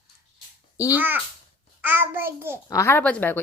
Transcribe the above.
이. 아버지. 할아버지 말고.